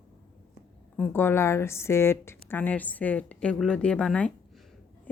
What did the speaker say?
গলার সেট, কানের সেট এগুলো দিয়ে বানাই।